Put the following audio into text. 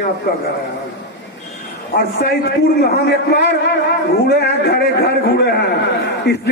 आपका घर है। और सैदपुर में हम एक बार घूरे हैं, घरे घर घूरे हैं, इसलिए।